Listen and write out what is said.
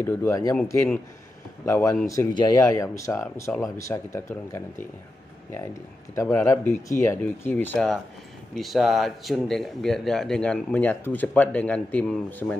Kedua-duanya mungkin lawan Sriwijaya yang bisa, insya Allah bisa kita turunkan nanti. Ya, kita berharap Dwiki bisa cun dengan menyatu cepat dengan tim Semen.